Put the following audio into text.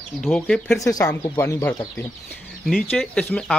धो के फिर से शाम को पानी भर सकते हैं। नीचे इसमें।